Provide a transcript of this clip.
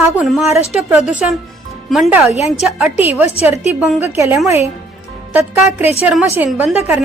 मागून महाराष्ट्र प्रदूषण मंडळ यांच्या अटी व शर्ती भंग केल्यामुळे तत्काळ क्रेशर मशीन बंद करण्यात.